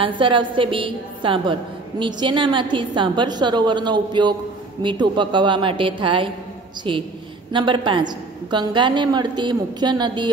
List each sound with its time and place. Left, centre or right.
0.2 s a woman's voice: right